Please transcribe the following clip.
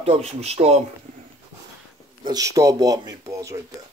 Up some that's store-bought meatballs right there.